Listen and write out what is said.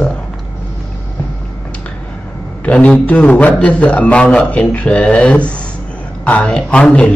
22. What is the amount of interest I on a